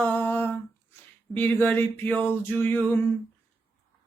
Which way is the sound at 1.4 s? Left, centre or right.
Left.